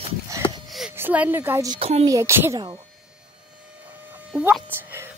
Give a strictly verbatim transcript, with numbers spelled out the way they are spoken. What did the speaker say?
Slender guy just called me a kiddo. What?